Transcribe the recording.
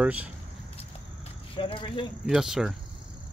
Shut everything? Yes, sir.